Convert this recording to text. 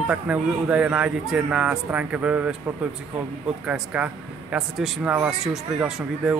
Kontaktné údaje nájdete na stránke www.sportovypsycholog.sk. Ja sa teším na vás, či už pri ďalšom videu.